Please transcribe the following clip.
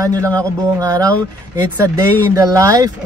Nyo lang ako buong araw. It's a day in the life.